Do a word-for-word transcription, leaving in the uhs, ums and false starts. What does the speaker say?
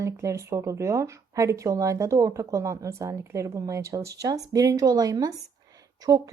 Özellikleri soruluyor. Her iki olayda da ortak olan özellikleri bulmaya çalışacağız. Birinci olayımız çok.